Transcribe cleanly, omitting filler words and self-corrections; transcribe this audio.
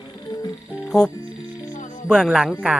พบเบื้องหลังกา